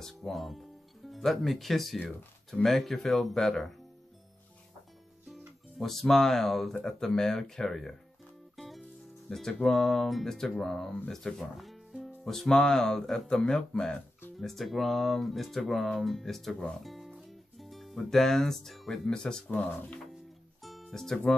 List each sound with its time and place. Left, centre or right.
0.0 s speech: centre
5.8 s speech: centre
8.5 s music: centre
9.3 s speech: centre
12.3 s speech: centre
14.4 s speech: centre
16.8 s music: centre
19.0 s speech: centre
19.5 s speech: left
20.6 s music: centre